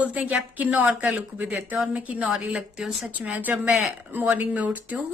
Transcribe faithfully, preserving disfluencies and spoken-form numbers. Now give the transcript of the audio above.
बोलते हैं कि आप किन्नौर का लुक भी देते हो और मैं किन्नौर ही लगती हूँ सच में जब मैं मॉर्निंग में उठती हूँ।